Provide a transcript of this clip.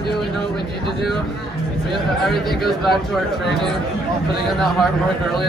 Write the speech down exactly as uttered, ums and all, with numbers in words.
Do we know what we need to do. We, everything goes back to our training, putting in that hard work early.